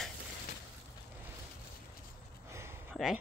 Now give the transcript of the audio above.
Okay.